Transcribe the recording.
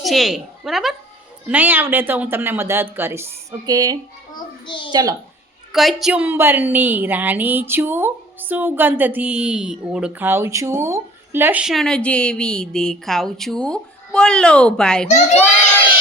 છે, બરાબર? નહીં આવડે તો હું તમને મદદ કરીશ, ઓકે? ચલો. કચુંબરની રાણી છું, સુગંધથી ઓળખાવ છું, લસણ જેવી દેખાવ છું. બોલો ભાઈ, હું કોણ?